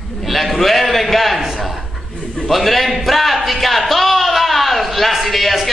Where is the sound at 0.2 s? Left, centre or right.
Centre.